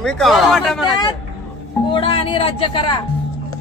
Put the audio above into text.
मी का? म्हणतात, फोडा आणि राज्य करा.